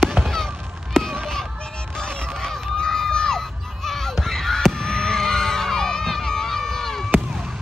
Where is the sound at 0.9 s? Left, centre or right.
Centre.